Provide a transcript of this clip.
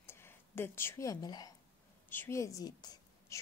درت شوية ملح، شوية زيت.